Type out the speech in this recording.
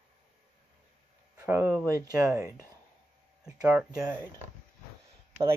Probably jade. A dark jade. But I